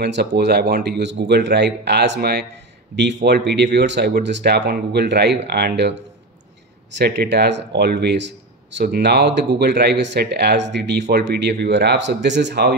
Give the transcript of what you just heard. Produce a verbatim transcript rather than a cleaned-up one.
Suppose I want to use Google Drive as my default P D F viewer, so I would just tap on Google Drive and uh, set it as always. So now the Google Drive is set as the default P D F viewer app. So this is how